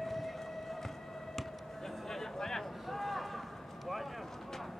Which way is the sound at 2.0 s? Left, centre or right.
Centre.